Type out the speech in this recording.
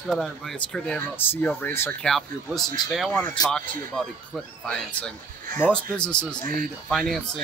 What's going on, everybody? It's Kurt David, CEO of Rainstar Capital Group. Listen, today I want to talk to you about equipment financing. Most businesses need financing.